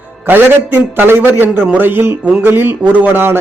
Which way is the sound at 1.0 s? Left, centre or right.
Right.